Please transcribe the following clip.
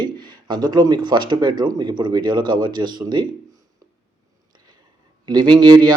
అందులో మీకు first bedroom మీకు ఇప్పుడు వీడియోలో కవర్ చేస్తుంది. Living area.